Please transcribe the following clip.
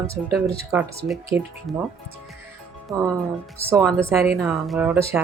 சொல்லிட்டு விரித்து காட்ட சொல்லி கேட்டுட்ருந்தோம். ஸோ அந்த சாரீ நான் உங்களோட ஷேர்.